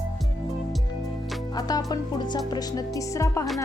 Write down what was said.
आता आपण पुढचा प्रश्न तिसरा पाहणार.